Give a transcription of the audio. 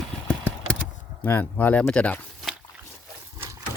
นั่นว่าแล้วมันจะดับ